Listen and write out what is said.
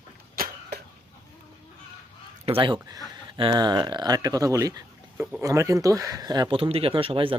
যাই হোক, আরেকটা কথা বলি, আমরা কিন্তু প্রথম দিকে আপনারা সবাই জানেন।